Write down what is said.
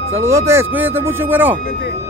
Saludotes, cuídate mucho, güero.